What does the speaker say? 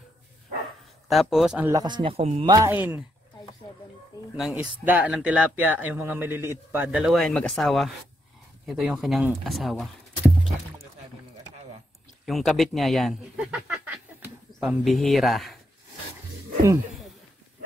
Tapos, ang lakas niya kumain 570. Ng isda, ng tilapia, ay mga maliliit pa. Dalawa yan mag-asawa. Ito yung kanyang asawa. Yung kabit niya yan. Pambihira.